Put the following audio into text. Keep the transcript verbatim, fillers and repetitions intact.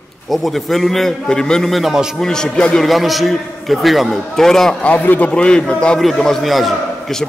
Όποτε θέλουνε, περιμένουμε να μας πούνε σε ποια διοργάνωση και φύγαμε. Τώρα, αύριο το πρωί, μετά αύριο δεν μας νοιάζει. Και σε